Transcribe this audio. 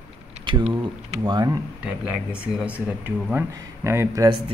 21, type like this 0021. Now you press